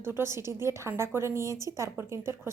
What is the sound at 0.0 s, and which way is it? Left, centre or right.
A woman's voice, right.